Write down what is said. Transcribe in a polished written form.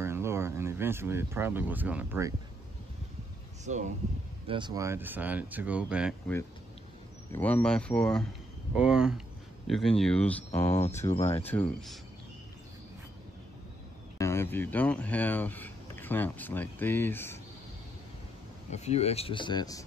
And lower, and eventually it probably was going to break. So that's why I decided to go back with the 1x4, or you can use all 2x2s. Now if you don't have clamps like these, a few extra sets.